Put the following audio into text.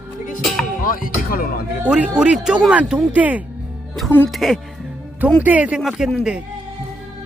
되게 싱싱해. 아, 이 칼로는 안 되겠다. 우리 조그만 동태 생각했는데.